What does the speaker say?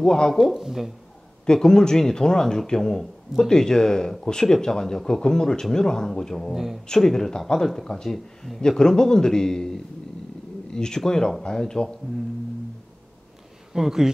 불구하고 네. 그 건물 주인이 돈을 안 줄 경우 그때 이제 그 수리업자가 이제 그 건물을 점유를 하는 거죠. 네. 수리비를 다 받을 때까지. 네. 이제 그런 부분들이 유치권이라고 봐야죠. 그럼 그